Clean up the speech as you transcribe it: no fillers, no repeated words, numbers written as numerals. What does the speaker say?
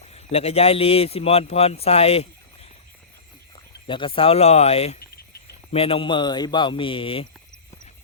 แล้วก็ยายลี ซิมอนพรไซ แล้วก็สาวลอย แม่น้องเหมย บ่าวหมี